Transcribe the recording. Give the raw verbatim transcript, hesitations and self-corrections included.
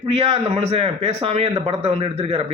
எப்படியா அந்த மனுஷன் பேசாமே அந்த படத்தை வந்து எடுத்திருக்காரு.